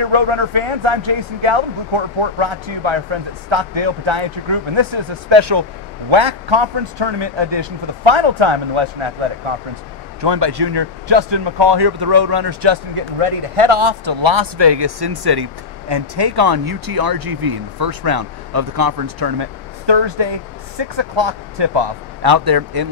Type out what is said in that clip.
Roadrunner fans, I'm Jason Galvin, Blue Court Report brought to you by our friends at Stockdale Podiatry Group, and this is a special WAC Conference Tournament edition for the final time in the Western Athletic Conference. Joined by junior Justin McCall here with the Roadrunners. Justin getting ready to head off to Las Vegas, Sin City, and take on UTRGV in the first round of the conference tournament Thursday, 6 o'clock tip-off out there in